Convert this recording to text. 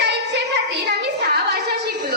इच्छे खातीर आमी सहा भाशा शिकलो.